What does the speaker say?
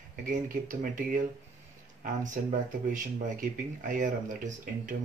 Again keep the material and send back the patient by keeping IRM, that is